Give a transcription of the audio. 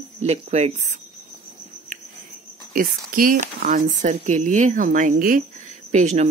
liquids. इसके answer के लिए हम आएंगे पेज नंबर।